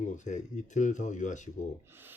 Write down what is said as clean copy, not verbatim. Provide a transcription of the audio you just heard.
곳에 이틀 더 유하시고.